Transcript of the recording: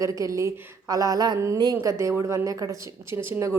దగ్గరికి వెళ్ళి అలా అలా అన్నీ ఇంకా దేవుడు అన్నీ అక్కడ చిన్న చిన్న.